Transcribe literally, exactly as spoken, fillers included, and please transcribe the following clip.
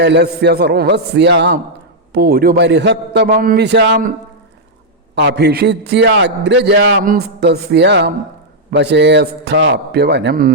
ലസ്യ സർവസ്യാം പൂരുപരിഹത്തമം വിശാം അഭിഷിച്യാഗ്രജാംസ്തസ്യാം വശേ സ്ഥാപ്യ വനം.